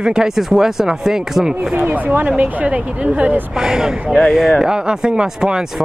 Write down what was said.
In case it's worse than I think, because I'm... The only thing is you want to make sure that he didn't hurt his spine. Yeah. I think my spine's fine.